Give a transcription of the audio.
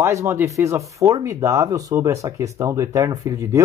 Faz uma defesa formidável sobre essa questão do eterno Filho de Deus.